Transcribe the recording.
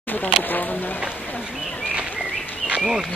Sogar Geborene.